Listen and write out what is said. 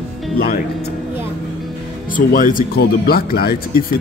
Light. Yeah. So why is it called a black light if